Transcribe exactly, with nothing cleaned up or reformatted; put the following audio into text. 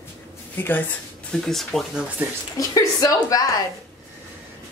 Hey guys, it's Lucas walking down the stairs. You're so bad.